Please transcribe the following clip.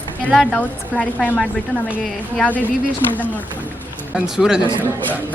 ಎಲ್ಲ doubts clarify ಮಾಡಿಬಿಟ್ಟು ನಮಗೆ ಯಾವುದೇ ಡಿವಿಯೇಷನ್ ಇಲ್ದಂಗೆ ನೋಡಿಕೊಂಡ್ರು. ನಾನು ಸೂರಜ್ ಹೆಸರು ಅಂತ.